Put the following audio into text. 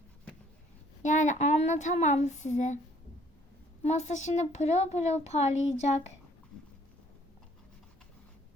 Yani anlatamam size. Masa şimdi pırıl pırıl parlayacak.